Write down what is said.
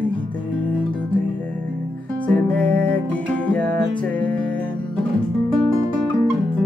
Egiten dute semeak bilatzen.